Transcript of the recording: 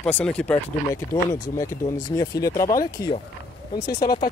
Passando aqui perto do McDonald's, o McDonald's, minha filha trabalha aqui, ó. Eu não sei se ela tá